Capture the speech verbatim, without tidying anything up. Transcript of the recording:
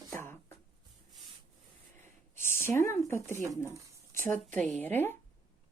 Так. Ще нам потрібно чотири.